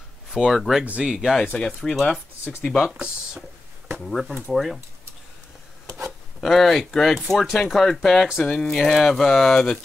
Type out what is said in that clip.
For Greg Z. Guys, I got 3 left. $60. Rip them for you. All right, Greg, 4 10-card packs, and then you have the